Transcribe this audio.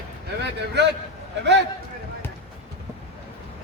Evet Evren. Evet.